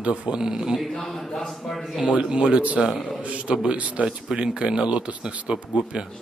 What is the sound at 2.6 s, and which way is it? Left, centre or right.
Speech, right.